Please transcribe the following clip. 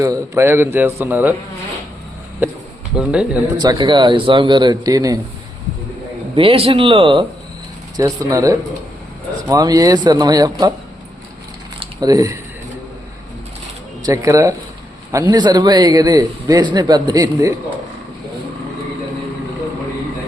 ప్రయోగం చేస్తున్నారు. చూడండి ఎంత చక్కగా ఈ స్వామి గారు టీని బేసిన్లో చేస్తున్నారు. స్వామి ఏ శరణమయ్యప్ప. మరి చక్కెర అన్నీ సరిపోయాయి కానీ బేసినే పెద్ద అయింది.